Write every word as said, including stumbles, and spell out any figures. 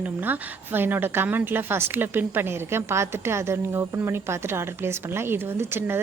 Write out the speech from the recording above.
வேணும்னா என்னோடய கமெண்ட்டில் ஃபஸ்ட்டில் பின் பண்ணியிருக்கேன். பார்த்துட்டு அதை நீங்கள் ஓப்பன் பண்ணி பார்த்துட்டு ஆர்டர் ப்ளேஸ் பண்ணலாம். இது வந்து சின்னதாக.